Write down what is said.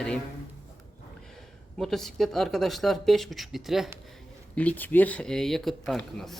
Motosiklet arkadaşlar 5,5 litre lik bir yakıt tankına.